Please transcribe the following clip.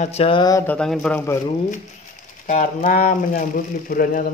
Aja datangin barang baru karena menyambut liburannya.